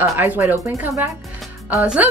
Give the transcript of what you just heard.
Eyes Wide Open come back. So that